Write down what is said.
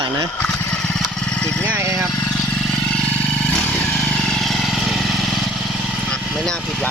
นะ ติดง่ายนะครับ อ่ะไม่น่าผิดหวัง